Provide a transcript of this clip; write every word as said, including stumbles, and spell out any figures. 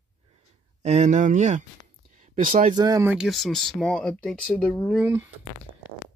And, um, yeah. Besides that, I'm gonna give some small updates to the room.